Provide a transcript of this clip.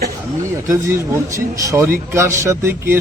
আমি একটা জিনিস বলছি, শরিক কার সাথে কে।